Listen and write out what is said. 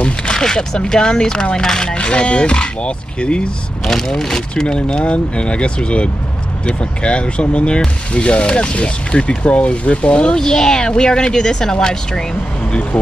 I picked up some gum. These were only 99 cents. This Lost Kitties. I don't know. It was $2.99, and I guess there's a different cat or something in there. We got this Creepy Crawlers ripoff. Oh yeah, we are going to do this in a live stream. It'd be cool.